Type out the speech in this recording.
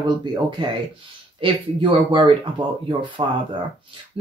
Will be okay if you're worried about your father.